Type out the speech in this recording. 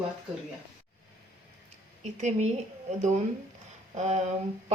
सुरुवात करूया. इथे मी दोन